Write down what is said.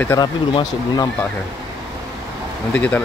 Terapi belum masuk, belum nampak saya. Nanti kita lihat.